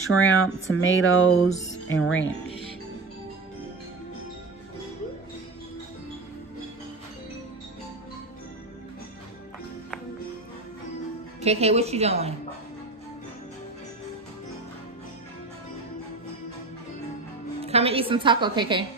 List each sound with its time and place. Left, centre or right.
0.1 s speech: left
11.4 s a woman's voice: centre
17.6 s a woman's voice: centre